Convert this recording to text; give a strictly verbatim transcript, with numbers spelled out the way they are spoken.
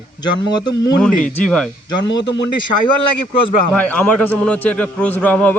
জন্মগত মুন্ডি। মুন্ডি, জি ভাই। জন্মগত মুন্ডি, শাহিওয়াল নাকি ক্রস ব্রাহ্মা? ভাই আমার কাছে মনে হচ্ছে একটা ক্রস ব্রাহ্মা।